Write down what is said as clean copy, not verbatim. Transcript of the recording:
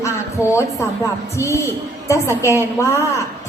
Code สำหรับที่จะสแกนว่า